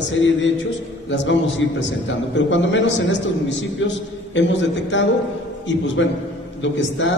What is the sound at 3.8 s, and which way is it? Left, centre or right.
A man's voice, left.